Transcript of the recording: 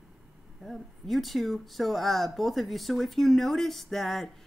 You too. So both of you. So if you notice that